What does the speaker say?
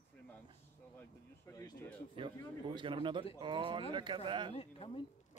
3 months, so I got used to the idea. Yep. Oh, he's going to have another. Oh, look at that. Coming.